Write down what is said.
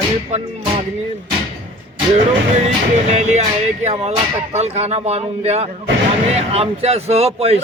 आम्ही पण मागणी वेळोवेळी केलेली आहे की आम्हाला कत्तलखाना बांधून द्या. आम्ही आमच्यासह पैसे.